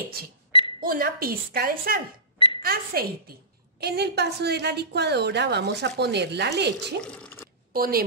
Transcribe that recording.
Leche, una pizca de sal, aceite. En el vaso de la licuadora vamos a poner la leche, ponemos